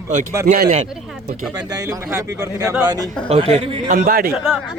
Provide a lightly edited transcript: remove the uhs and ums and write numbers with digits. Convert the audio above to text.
Okay, ഞാൻ okay. അപ്പൊ എന്തായാലും happy birthday Ambani. Okay, Ambadi.